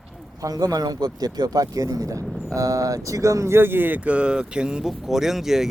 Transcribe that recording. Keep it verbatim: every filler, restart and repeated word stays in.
황금알 농법 대표 박기현입니다. 아, 지금 여기 그 경북 고령 지역에.